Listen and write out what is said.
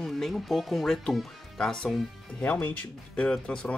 Nem um pouco um retool, tá? São realmente transformações.